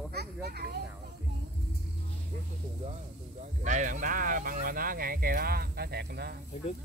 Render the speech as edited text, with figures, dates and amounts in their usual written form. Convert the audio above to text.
Đây là đá băng qua đó ngay cây đó, đá sẹt đó.